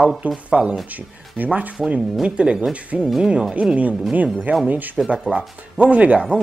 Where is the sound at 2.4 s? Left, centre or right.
Right.